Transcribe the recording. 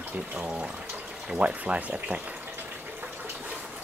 Or the white flies attack.